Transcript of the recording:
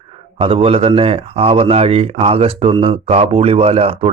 അതുപോലെ തന്നെ ആവനാഴി, ആഗസ്റ്റ് 1, കാബൂളിവാല.